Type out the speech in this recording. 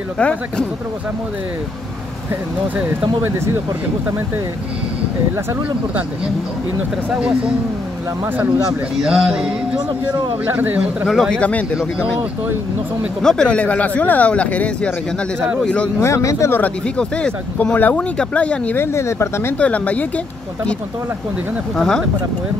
Lo que pasa es que nosotros gozamos de, no sé, estamos bendecidos porque justamente la salud es lo importante y nuestras aguas son las más saludables. Yo no quiero hablar de otras No, lógicamente, lógicamente. No son mi No, pero la evaluación la ha dado la Gerencia Regional de Salud y nuevamente lo ratifica ustedes como la única playa a nivel del departamento de Lambayeque. Contamos con todas las condiciones justamente para poder